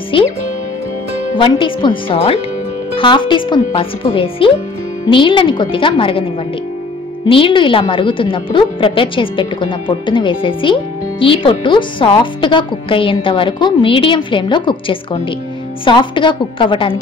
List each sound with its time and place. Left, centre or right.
0.1 s speech: left
1.3 s speech: centre
7.2 s speech: left